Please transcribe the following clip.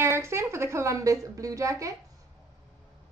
Eriksson for the Columbus Blue Jackets.